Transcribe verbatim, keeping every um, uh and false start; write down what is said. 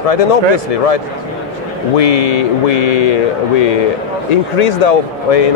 Right, and obviously, right, we, we, we increased our, you